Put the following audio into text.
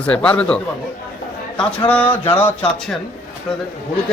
পারবে তো? দিতে পারবো। তাছাড়া যারা চাচ্ছেন আপনাদের হলুদে।